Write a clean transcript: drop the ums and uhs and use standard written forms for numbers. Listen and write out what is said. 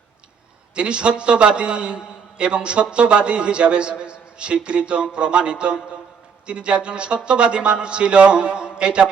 তিনি সত্যবাদী এবং সত্যবাদী হিসাবে স্বীকৃত, প্রমাণিত। তিনি যে একজন সত্যবাদী মানুষ ছিল, এটা।